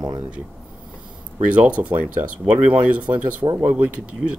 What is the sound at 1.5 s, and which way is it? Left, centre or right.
Speech, centre.